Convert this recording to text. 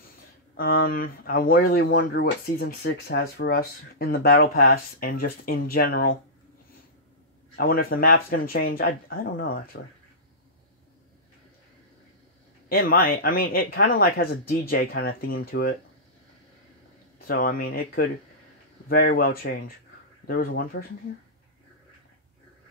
I really wonder what Season 6 has for us in the Battle Pass and just in general. I wonder if the map's going to change. I don't know, actually. It might. I mean, it kind of like has a DJ kind of theme to it. So, I mean, it could very well change. There was one person here?